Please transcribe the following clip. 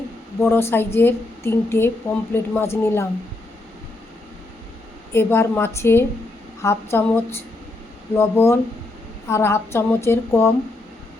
বড় সাইজের তিনটে পমফ্রেট মাছ নিলাম। এবার মাছে হাফ চামচ লবণ আর হাফ চামচের কম।